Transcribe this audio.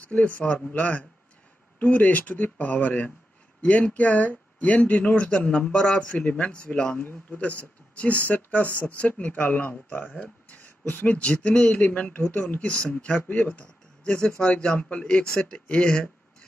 उसके लिए फार्मूला है 2 raise to the power n। N क्या है? N denotes the number of elements belonging to the set। जिस सेट का सबसेट निकालना होता है उसमें जितने एलिमेंट होते हैं उनकी संख्या को ये बताता है। जैसे फॉर एग्जांपल एक सेट ए है।